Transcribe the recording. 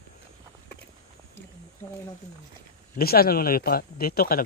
Buksan kaya natin yun. Di saan ano lagi pa? Dito ka.